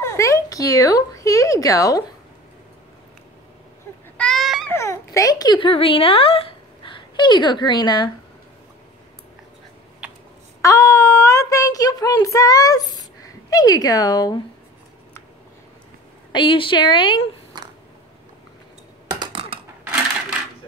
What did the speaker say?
Thank you. Here you go. Thank you, Karina. Here you go, Karina. Oh, thank you, Princess. Here you go. Are you sharing?